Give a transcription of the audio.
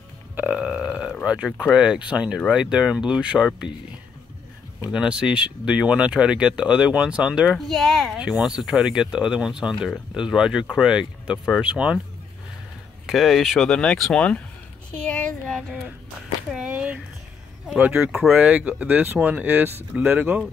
Roger Craig signed it right there in blue Sharpie. We're gonna see. Do you want to try to get the other ones under? Yes. She wants to try to get the other ones under. There's Roger Craig, the first one. Okay, show the next one. Here's Roger Craig. Roger Craig. This one is, let it go.